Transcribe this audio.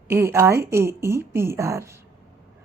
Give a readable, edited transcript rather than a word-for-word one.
AIAEPR.